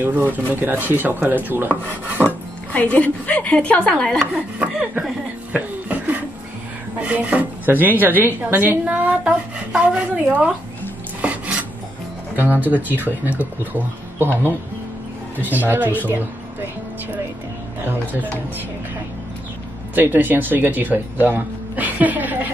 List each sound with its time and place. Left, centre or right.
0.0 s chopping: right
2.7 s speech: centre
4.6 s chopping: centre
5.5 s a sound: centre
7.0 s a woman's voice: centre
8.5 s a sound: right
11.1 s dishes: centre
12.4 s chopping: right
15.4 s chopping: right
20.0 s speech: right